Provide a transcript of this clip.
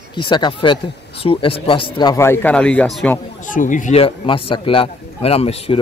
Kisa k ap fèt sou espas travay kanal irigasyon sou rivyè Masak la, medam, mesye.